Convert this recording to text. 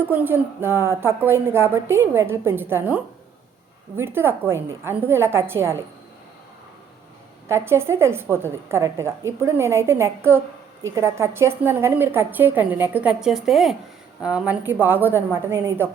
కొంచెం తక్కువైంది కాబట్టి వెడల్పు పెంచుతాను, విడ్త్ తక్కువైంది అందుకు ఇలా కట్ చేయాలి. కట్ చేస్తే తెలిసిపోతుంది కరెక్ట్గా. ఇప్పుడు నేనైతే నెక్ ఇక్కడ కట్ చేస్తున్నాను, కానీ మీరు కట్ చేయకండి. నెక్ కట్ చేస్తే మనకి బాగోదనమాట. నేను ఇది.